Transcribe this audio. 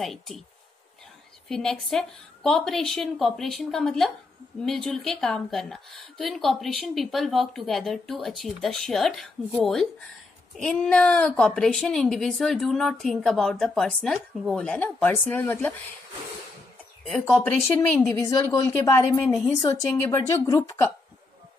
Society. फिर next है corporation. Corporation का मतलब मिलजुल के काम करना। तो in cooperation people work together to achieve the shared goal. In cooperation individual do not think about the personal goal, है ना। पर्सनल मतलब कॉपरेशन में इंडिविजुअल गोल के बारे में नहीं सोचेंगे, बट जो ग्रुप का।